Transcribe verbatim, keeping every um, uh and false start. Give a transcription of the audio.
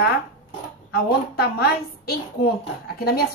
Aonde tá mais em conta. Aqui na minha